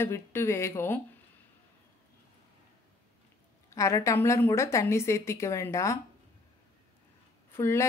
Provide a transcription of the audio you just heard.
விட்டு வேகும். அரை டம்ளர் கூட தண்ணி சேர்த்திக்க வேண்டாம். ஃபுல்லாக.